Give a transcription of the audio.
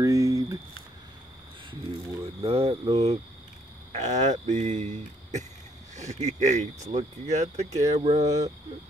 She would not look at me. She hates looking at the camera.